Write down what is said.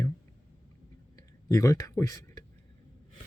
이걸 타고 있습니다.